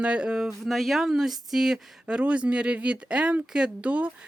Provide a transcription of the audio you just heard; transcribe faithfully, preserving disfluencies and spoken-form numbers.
В наявності розміри від М до.